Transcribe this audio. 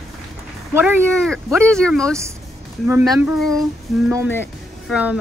What is your most memorable moment from